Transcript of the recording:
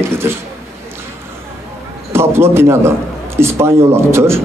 Pablo Pineda, İspanyol aktör.